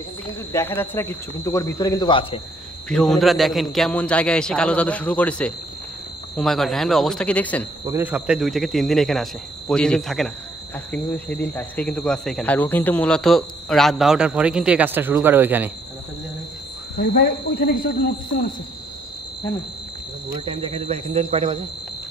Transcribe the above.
এখান থেকে কিন্তু দেখা যাচ্ছে না কিচ্ছু, কিন্তু ওর ভিতরে কিন্তু আছে। প্রিয় বন্ধুরা দেখেন কেমন জায়গায় এসে কালো জাদু শুরু করেছে। ও মাই গড, রায়হান ভাই অবস্থা কি দেখছেন? ও কিন্তু সপ্তাহে 2 থেকে 3 দিন এখানে আসে, প্রতিদিন থাকে না। আজকে কিন্তু সেই দিনটা, আজকে কিন্তু আছে এখানে। আর ও কিন্তু মূলত রাত 12টার পরে কিন্তু এই কাজটা শুরু করে ওইখানে। ভাই ভাই ওইখানে কিছু একটা নড়তেছে মনে হচ্ছে। হ্যাঁ গুগল টাইম দেখা যাবে এখান থেকে কয়টা বাজে?